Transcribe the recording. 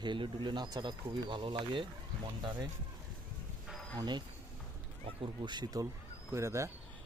হেলে ডুলে নাচাটা খুবই ভালো লাগে, মনটারে অনেক অপূর্ব শীতল করে দেয়।